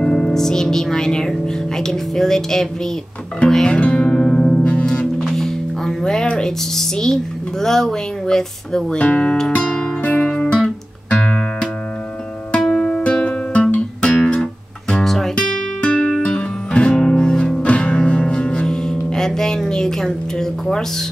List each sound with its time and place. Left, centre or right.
0.0 s speech: centre
3.7 s music: left
5.2 s music: centre
6.2 s speech: centre
8.9 s speech: left
9.6 s music: centre
10.0 s guitar: left
12.5 s music: centre
15.3 s music: left